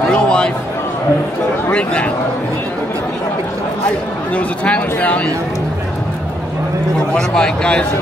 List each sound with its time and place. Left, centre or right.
0.1 s a sound: centre
1.7 s speech: centre
4.4 s speech: centre
7.2 s speech: centre